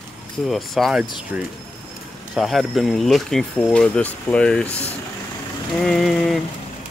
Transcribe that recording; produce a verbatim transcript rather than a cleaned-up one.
This is a side street. So I had been looking for this place. Mm,